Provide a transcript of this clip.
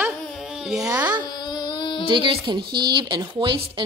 Yeah? Diggers can heave and hoist and